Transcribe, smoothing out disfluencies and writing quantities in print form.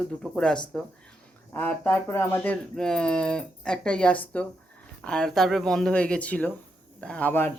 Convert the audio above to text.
দুটো করে আসতো। আর তারপরে আমাদের একটাই আসতো, আর তারপরে বন্ধ হয়ে গেছিলো। আবার।